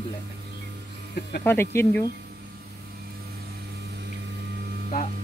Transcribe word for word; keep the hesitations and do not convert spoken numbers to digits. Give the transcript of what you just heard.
แหละ พอได้กินอยู่ ก็